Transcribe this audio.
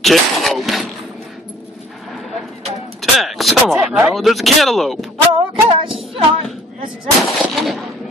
Cantaloupe. Tex, come on now. There's a cantaloupe. Oh, okay. That's exactly what I meant.